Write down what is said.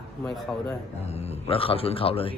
มวยเข่าด้วย แล้วเข่าชนเข่าเลย